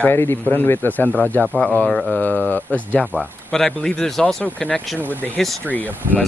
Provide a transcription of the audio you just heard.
Very different with Central Java or East Java. But I believe there's also a connection with the history of West.